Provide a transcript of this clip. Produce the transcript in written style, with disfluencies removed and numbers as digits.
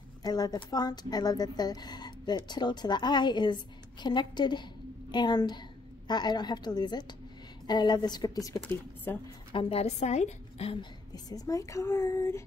I love the font. I love that the tittle to the I is connected and I don't have to lose it. And I love the scripty scripty. So that aside, this is my card.